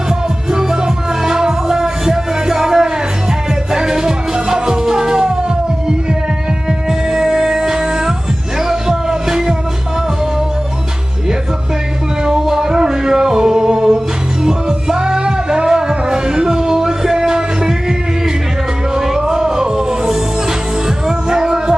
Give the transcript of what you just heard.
Like Kevin Garnett, anything is possible. Yeah. Never thought I'd be on a boat. It's a big blue watery road. Poseidon, look at me. Never.